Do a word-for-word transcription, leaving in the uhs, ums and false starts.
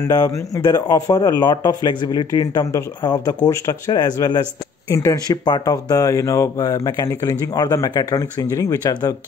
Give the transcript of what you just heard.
And um, they offer a lot of flexibility in terms of, of the course structure as well as the internship part of the you know uh, mechanical engineering or the mechatronics engineering, which are the